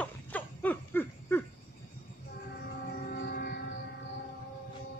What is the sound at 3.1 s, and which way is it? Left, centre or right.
Music, left.